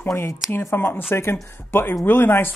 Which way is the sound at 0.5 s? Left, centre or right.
Left.